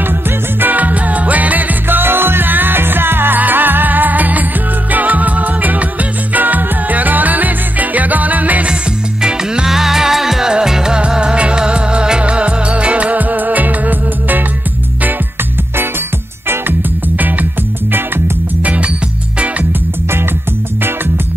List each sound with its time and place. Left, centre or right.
0.6 s music: right
9.2 s music: centre; by 14.4 s right
17.9 s music: right